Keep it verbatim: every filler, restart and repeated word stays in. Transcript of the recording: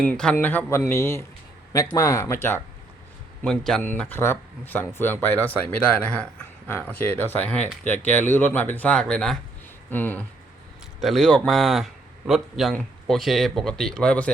หนึ่งคันนะครับ วันนี้แม็กมามาจาก เมืองจันทร์นะครับ สั่งเฟืองไปแล้วใส่ไม่ได้นะฮะอ่าโอเคเดี๋ยวใส่ให้แต่แกรื้อรถมาเป็นซากเลยนะ อืม แต่รื้อออกมารถยังโอเคปกติ ร้อยเปอร์เซ็นต์